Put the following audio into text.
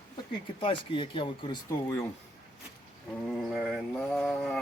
Такий китайський, як я використовую на